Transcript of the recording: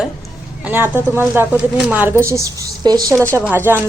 आणि आता तुम्हाला दाखवते मी मार्गशीर्ष स्पेशल अशा भाज्या.